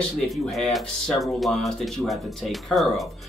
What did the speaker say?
Especially if you have several lines that you have to take care of.